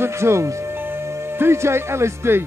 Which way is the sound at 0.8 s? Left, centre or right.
Right.